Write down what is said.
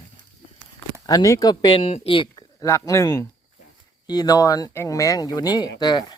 อันนี้ก็เป็นอีกหลักหนึ่ง ที่นอนแอ่งแมงอยู่นี่แต่